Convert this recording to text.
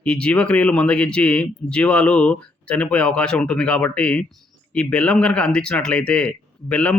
ఈ జీవక్రియలు మందగించి జీవాలు చనిపోయే అవకాశం ఉంటుంది. కాబట్టి ఈ బెల్లం కనుక అందించినట్లయితే బెల్లం.